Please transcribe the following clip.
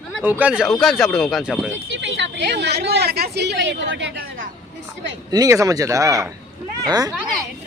உட்காந்து உட்காந்து சாப்பிடுங்க, உட்காந்து சாப்பிடுங்க. நீங்கள் சமைச்சதா? ஆ.